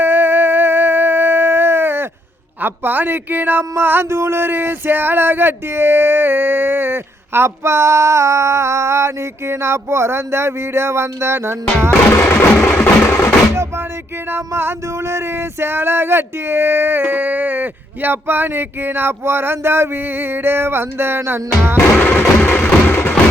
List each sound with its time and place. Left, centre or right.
0.0 s howl: right
2.6 s speech: right
12.6 s music: left
14.3 s speech: right
21.9 s music: left